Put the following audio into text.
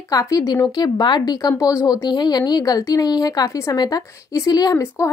काफ़ी दिनों के बाद डिकम्पोज होती हैं, यानी ये गलती नहीं है काफ़ी समय तक, इसीलिए हम इसको।